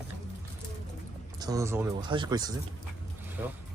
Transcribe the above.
전 선수 오늘 뭐 사실 거 있으세요? 저요?